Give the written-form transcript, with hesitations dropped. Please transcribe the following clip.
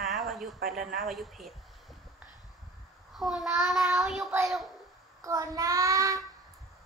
วายุไปแล้วนะวายุเพชร โหนะนะวายุไปก่อนนะ